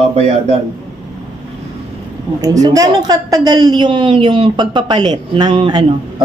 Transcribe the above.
Babayadan. Okay. So, gaano katagal yung pagpapalit ng ano?